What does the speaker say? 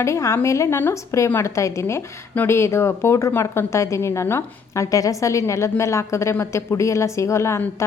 ಮಾಡಿ ಆಮೇಲೆ ನಾನು ಸ್ಪ್ರೇ ಮಾಡ್ತಾಯಿದ್ದೀನಿ. ನೋಡಿ, ಇದು ಪೌಡ್ರ್ ಮಾಡ್ಕೊತಾ ಇದ್ದೀನಿ ನಾನು. ಅಲ್ಲಿ ಟೆರೆಸಲ್ಲಿ ನೆಲದ ಮೇಲೆ ಹಾಕಿದ್ರೆ ಮತ್ತು ಪುಡಿ ಎಲ್ಲ ಸಿಗೋಲ್ಲ ಅಂತ.